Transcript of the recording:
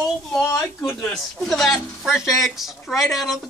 Oh my goodness, look at that, fresh eggs straight out of the